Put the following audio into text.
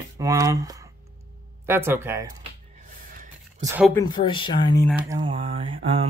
Well, that's okay. Was hoping for a shiny, not gonna lie.